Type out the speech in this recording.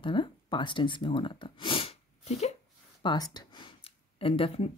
था ना, past tense में होना था, ठीक है। Past and.